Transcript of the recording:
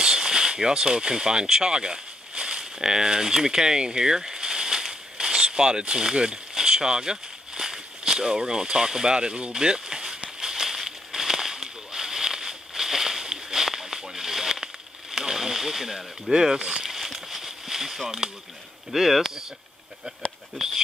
You also can find chaga, and Jimmy Kane here spotted some good chaga, so we're going to talk about it a little bit. No, I was looking at it. This, he saw me looking at it. This is